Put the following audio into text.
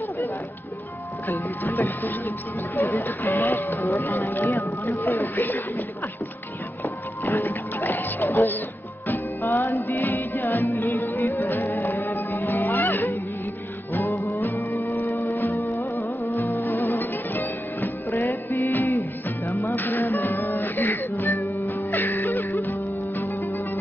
Καλή Παναγία μου, πάνω Θέλω. Αντί για νύφη πρέπει, πρέπει στα μαύρα να ντυθώ.